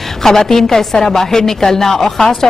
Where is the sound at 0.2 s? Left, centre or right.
Centre.